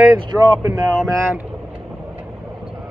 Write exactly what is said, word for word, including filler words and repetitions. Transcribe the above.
It's dropping now, man.